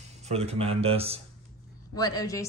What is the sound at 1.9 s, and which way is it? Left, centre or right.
Speech, centre.